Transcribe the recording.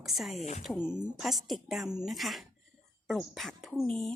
ใส่ถุงพลาสติกดำนะคะ ปลูกผักพรุ่งนี้